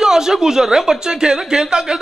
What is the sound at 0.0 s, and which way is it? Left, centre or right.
Speech, centre.